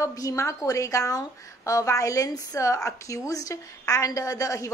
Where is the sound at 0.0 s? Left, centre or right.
Left.